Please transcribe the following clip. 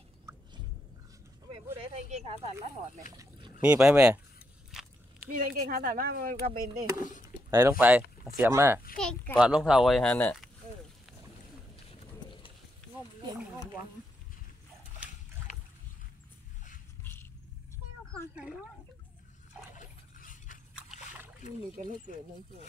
แม่ผู้ใดใส่กางเกงขาสั้นมาถอดแม่ มีไปแม่ มีใส่กางเกงขาสั้นมา มันก็เป็นดิ ไปลงไป เอาเสียมมา ถอดรองเท้าไว้หั่นน่ะ เออ งม งม งม ขอหาด้วย นี่มีกันไม่เกิดเลย